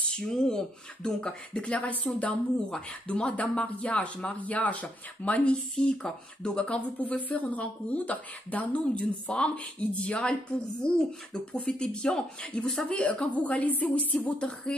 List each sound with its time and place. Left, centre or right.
0.1 s speech: centre
1.8 s speech: left
6.0 s speech: left
6.6 s speech: left